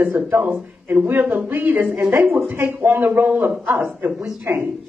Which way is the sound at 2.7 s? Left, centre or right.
Right.